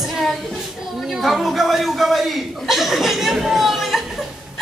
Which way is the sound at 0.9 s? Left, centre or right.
Centre.